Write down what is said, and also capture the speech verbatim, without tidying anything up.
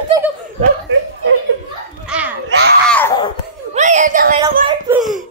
Ah. What are you doing?